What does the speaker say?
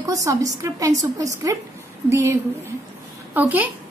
देखो subscript and superscript दिए हुए हैं। ओके।